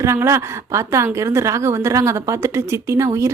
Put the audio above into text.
பார்த்தா அங்கேருந்து ராக வந்துடுறாங்க. அதை பார்த்துட்டு சித்தினா உயிர்.